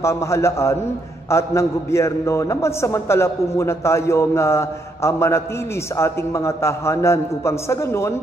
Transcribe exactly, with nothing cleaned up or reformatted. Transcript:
Pamahalaan at ng gobyerno na mansamantala po muna tayong uh, uh, manatili sa ating mga tahanan upang sa ganun,